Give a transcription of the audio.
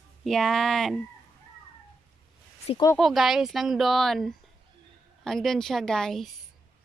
Yan. Si Coco, guys, nandun. Nandun siya, guys.